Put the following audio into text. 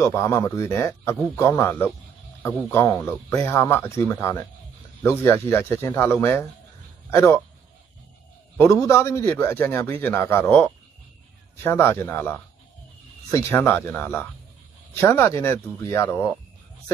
တော့ဘာမှမတွေးနဲ့။အခုကောင်းတာလုပ်အခုကောင်းအောင်လုပ်ဘယ်ဟာမှအကျွေးမထားနဲ့။လုပ်စရာရှိတာချက်ချင်းထားလုပ်မယ်အဲ့တော့ဗုဒ္ဓဘူးသားသမီးတွေအတွက်အကြံဉာဏ်ပေးချင်တာကတော့ချမ်းသာချင်တာလားစိတ်ချမ်းသာချင်တာလား။ချမ်းသာချင်တဲ့သူတွေကတော့